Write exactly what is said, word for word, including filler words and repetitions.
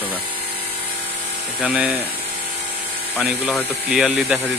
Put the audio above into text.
এখানে পানিগুলো হয়তো ক্লিয়ারলি দেখা।